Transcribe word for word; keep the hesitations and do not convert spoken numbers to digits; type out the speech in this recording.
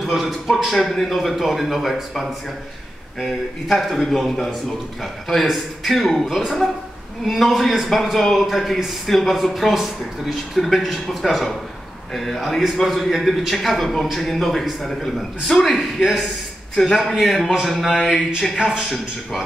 Dworzec potrzebny, nowe tory, nowa ekspansja. I tak to wygląda z lotu ptaka. To jest tył dworca. No, nowy jest bardzo taki styl bardzo prosty, który, który będzie się powtarzał, ale jest bardzo jak gdyby ciekawe połączenie nowych i starych elementów. Zurych jest dla mnie może najciekawszym przykładem.